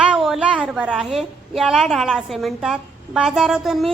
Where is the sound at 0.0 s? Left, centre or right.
Centre.